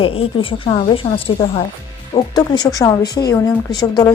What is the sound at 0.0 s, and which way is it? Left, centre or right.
Speech, centre.